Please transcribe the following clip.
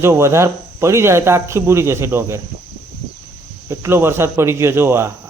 જો વધારે પડી જાય તો આખી બુડી જશે ડોંગર. એટલો વરસાદ પડી ગયો. જો આ.